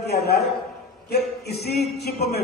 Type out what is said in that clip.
किया जाए कि इसी चिप में।